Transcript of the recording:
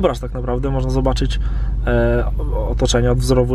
Obraz tak naprawdę można zobaczyć otoczenie, odwzorowuje.